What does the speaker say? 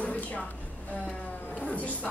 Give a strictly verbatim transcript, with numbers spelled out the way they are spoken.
Позивача е, ті ж самі.